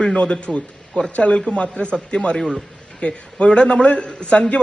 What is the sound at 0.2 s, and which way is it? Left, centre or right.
A man's voice, left.